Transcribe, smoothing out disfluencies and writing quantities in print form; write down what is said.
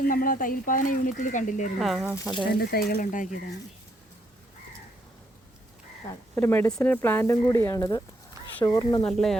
നമ്മൾ ആ തൈ ഉൽപാദന യൂണിറ്റിൽ കണ്ടില്ലായിരുന്നു, അതിന്റെ തൈകൾ ഉണ്ടാക്കിയതാണ്. ഒരു മെഡിസിനൽ പ്ലാന്റും കൂടിയാണിത്. ഷുഗറിന് നല്ലതാണ്.